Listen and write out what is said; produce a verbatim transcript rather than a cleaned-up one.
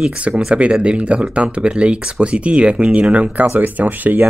X, come sapete, è definita soltanto per le x positive, quindi non è un caso che stiamo scegliendo.